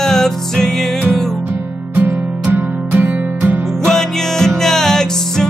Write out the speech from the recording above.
After you. When you're next to